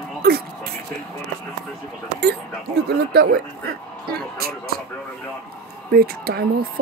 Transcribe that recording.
You're gonna look that way. Bitch, die, motherfucker.